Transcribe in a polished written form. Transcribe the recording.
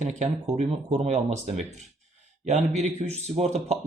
Kendini korumaya alması demektir. Yani 1, 2, 3 sigorta.